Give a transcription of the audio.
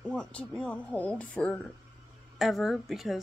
want to be on hold for ever because